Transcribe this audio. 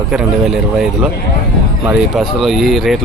Okay, 2025లో మరి పశువులు ఈ రేట్లు.